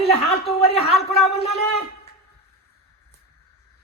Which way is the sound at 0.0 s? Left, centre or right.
Centre.